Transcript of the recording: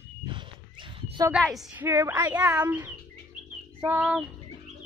So guys, here I am. So,